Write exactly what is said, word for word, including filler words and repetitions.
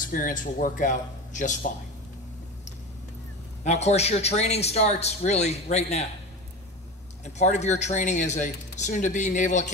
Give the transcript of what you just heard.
Experience will work out just fine. Now, of course, your training starts really right now. And part of your training as a soon-to-be Naval